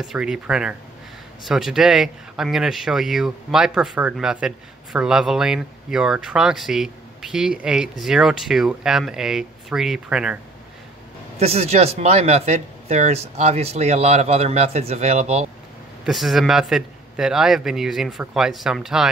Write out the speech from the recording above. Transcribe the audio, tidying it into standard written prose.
3D printer. So today I'm going to show you my preferred method for leveling your Tronxy P802MA 3D printer. This is just my method. There's obviously a lot of other methods available. This is a method that I have been using for quite some time.